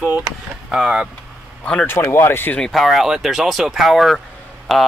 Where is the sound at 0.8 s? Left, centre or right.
Centre.